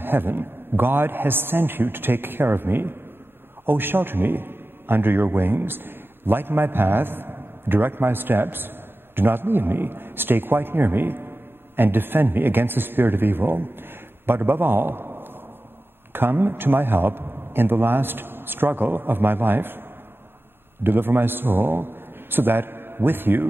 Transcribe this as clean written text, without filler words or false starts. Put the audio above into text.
Heaven, God has sent you to take care of me. Oh, shelter me under your wings, lighten my path, direct my steps. Do not leave me, stay quite near me, and defend me against the spirit of evil. But above all, come to my help in the last struggle of my life. Deliver my soul so that with you